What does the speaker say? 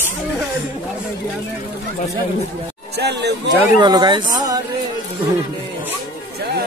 जल्दी बोलो गाइस।